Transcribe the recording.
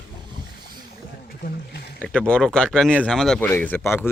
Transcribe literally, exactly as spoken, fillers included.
একটা বড় কাঁকড়া নিয়ে ঝামেলা পড়ে গেছে, পা।